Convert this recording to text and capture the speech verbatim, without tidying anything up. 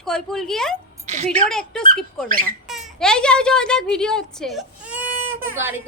কৈপুল গিয়ে। তো ভিডিওটা একটু স্কিপ করবে না। এই যে ওই যে ওই দেখ ভিডিও হচ্ছে। গাড়ি।